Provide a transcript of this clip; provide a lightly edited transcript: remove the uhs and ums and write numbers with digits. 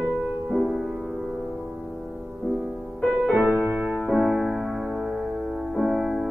(no speech)